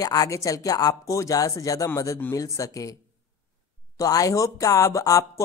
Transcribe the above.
आगे चल के आपको ज़्यादा से ज़्यादा मदद मिल सके। तो I hope कि अब आपको।